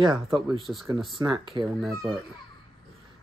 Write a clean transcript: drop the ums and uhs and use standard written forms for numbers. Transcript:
Yeah, I thought we was just going to snack here and there, but